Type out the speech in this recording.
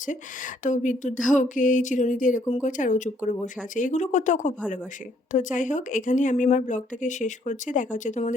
তো বিদ্যুৎ দা ওকে এই চিরুনি দিয়ে এরকম করছে আর ও চুপ করে বসে আছে। এগুলো করতেও খুব ভালোবাসে। তো যাই হোক, এখানেই আমি আমার ব্লগটাকে শেষ করছি। দেখা হচ্ছে তোমাদের।